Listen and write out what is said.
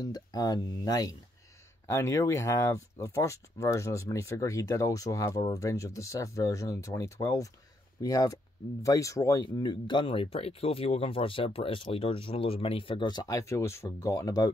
2009. And here we have the first version of this minifigure. He did also have a Revenge of the Sith version in 2012. We have Viceroy Nute Gunray. Pretty cool if you're looking for a separatist leader. Just one of those minifigures that I feel is forgotten about.